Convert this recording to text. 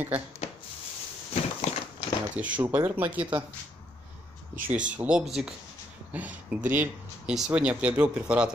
Вот есть шуруповерт Макита, еще есть лобзик, дрель. И сегодня я приобрел перфоратор.